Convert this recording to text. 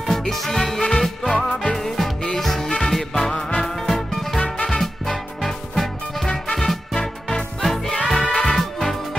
Eshi ekɔbe, eshi kleba.